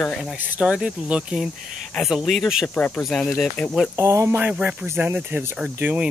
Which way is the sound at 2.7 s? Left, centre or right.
Centre.